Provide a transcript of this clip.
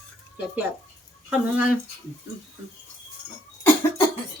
แซ่บๆ คำยังไง